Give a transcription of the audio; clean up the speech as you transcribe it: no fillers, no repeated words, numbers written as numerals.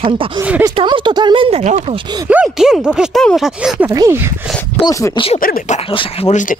Santa, estamos totalmente locos. No entiendo qué estamos haciendo aquí. Pues venís a verme para los árboles de